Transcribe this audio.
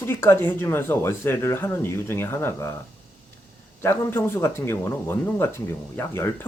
수리까지 해주면서 월세를 하는 이유 중에 하나가 작은 평수 같은 경우는 원룸 같은 경우 약 10평.